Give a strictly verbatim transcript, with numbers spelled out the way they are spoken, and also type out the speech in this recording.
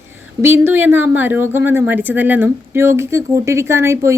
ബിന്ദു എന്ന അമ്മ രോഗം വന്ന് മരിച്ചതല്ലെന്നും രോഗിക്ക് കൂട്ടിരിക്കാനായി പോയി.